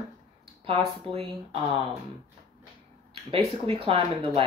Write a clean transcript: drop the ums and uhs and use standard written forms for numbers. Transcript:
possibly. Basically climbing the ladder.